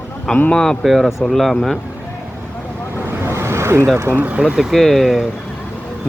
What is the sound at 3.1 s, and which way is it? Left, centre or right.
Vehicle, right.